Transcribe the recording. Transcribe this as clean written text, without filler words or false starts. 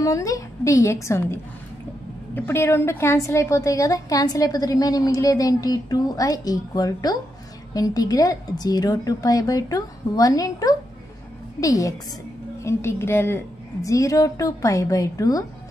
ఉంది? డిఎక్స్ ఉంది. ఇప్పుడు ఈ రెండు క్యాన్సిల్ అయిపోతాయి కదా. క్యాన్సిల్ అయిపోతే రిమైనింగ్ మిగిలేది ఏంటి? 2i equal to integral 0 to pi by 2 1 into dx. Integral 0 to pi by 2.